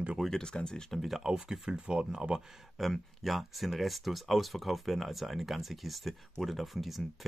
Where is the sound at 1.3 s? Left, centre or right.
Centre.